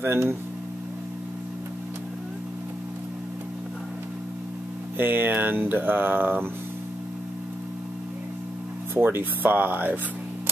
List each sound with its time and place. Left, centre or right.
0.0 s speech: right
4.9 s speech: right
8.9 s speech: right